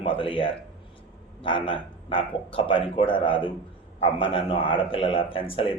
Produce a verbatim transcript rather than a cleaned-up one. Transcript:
మొదలయ్యారు. నాన్న, నాకు ఒక్క పని కూడా రాదు. అమ్మ నన్ను ఆడపిల్లలా పెంచలేదు.